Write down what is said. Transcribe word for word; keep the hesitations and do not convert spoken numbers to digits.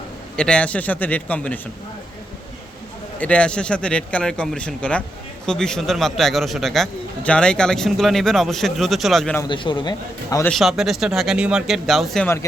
এটা অ্যাশের সাথে red combination, এটা অ্যাশের সাথে রেড কালারের কম্বিনেশন করা, খুবই সুন্দর, মাত্র এগারোশো টাকা। যারা এই কালেকশনগুলো নেবেন অবশ্যই দ্রুত চলে আসবেন আমাদের শোরুমে। আমাদের শপ অ্যাড্রেসটা Dhaka new market, Gausia market.